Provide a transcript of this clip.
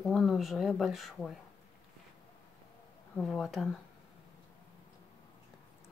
Он уже большой. Вот он.